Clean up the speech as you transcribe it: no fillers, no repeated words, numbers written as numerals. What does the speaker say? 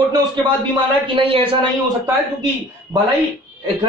ने उसके बाद भी माना कि नहीं, ऐसा नहीं हो सकता है, क्योंकि भलाई।